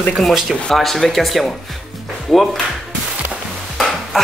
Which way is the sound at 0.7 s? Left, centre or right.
Centre.